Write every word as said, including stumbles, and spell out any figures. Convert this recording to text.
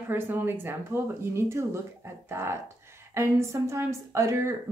Personal example, but you need to look at that. And sometimes other